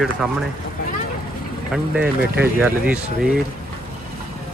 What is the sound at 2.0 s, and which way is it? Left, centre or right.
Speech, right.